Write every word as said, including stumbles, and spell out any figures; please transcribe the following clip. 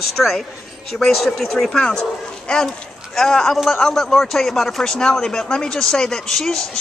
Stray. She weighs fifty-three pounds. And uh, I will let, I'll let Laura tell you about her personality, but let me just say that she's.